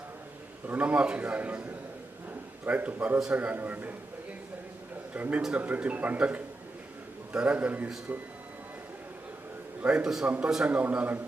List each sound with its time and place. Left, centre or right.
0.7 s a man's voice: right
5.1 s a man's voice: right
9.8 s a man's voice: centre